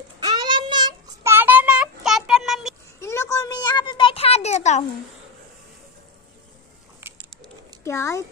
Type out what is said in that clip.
Iron Man, Spiderman, Captain mummy, इन लोगों को मैं यहाँ पे बैठा देता हूँ। क्या?